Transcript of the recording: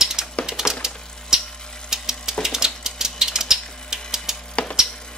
(no speech)